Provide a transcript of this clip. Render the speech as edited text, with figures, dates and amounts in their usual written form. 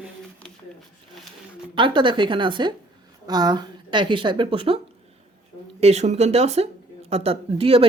আরেকটা দেখো, এখানে আছে একই টাইপের প্রশ্ন। এই সমীকরণ দেওয়া আছে, অর্থাৎ ডিওয়াই বাই।